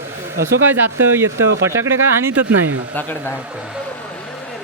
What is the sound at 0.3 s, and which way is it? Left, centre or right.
Speech, right.